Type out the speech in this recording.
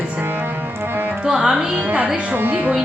তো আমি তাদের সঙ্গী হই।